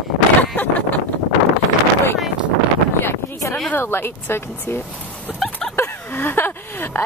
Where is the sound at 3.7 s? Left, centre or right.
Left.